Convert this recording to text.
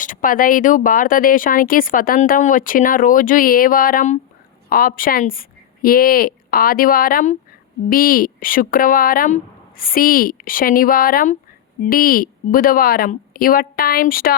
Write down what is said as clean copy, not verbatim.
15 భారతదేశానికి స్వతంత్రం వచ్చిన రోజు ఏ వారం? ఆప్షన్స్: ఏ ఆదివారం, బి శుక్రవారం, సి శనివారం, డి బుధవారం. Your time start.